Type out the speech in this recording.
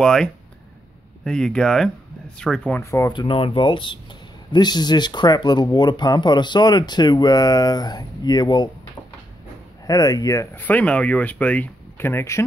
Way. There you go, 3.5 to 9 volts. This is this crap little water pump. I decided to, had a female USB connection.